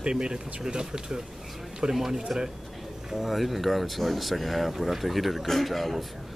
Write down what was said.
They made a concerted effort to put him on you today. He didn't guard me until like the second half, but I think he did a great job of